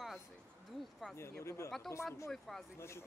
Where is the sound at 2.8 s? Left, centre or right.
Left.